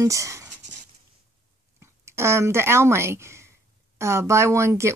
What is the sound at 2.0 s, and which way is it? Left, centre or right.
Speech, right.